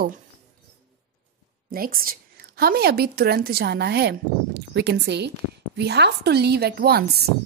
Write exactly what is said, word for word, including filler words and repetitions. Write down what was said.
Next, हमें अभी तुरंत जाना है। We can say we have to leave at once.